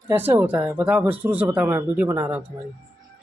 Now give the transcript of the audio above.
कैसे होता है बताओ, फिर शुरू से बताओ, मैं वीडियो बना रहा हूँ तुम्हारी।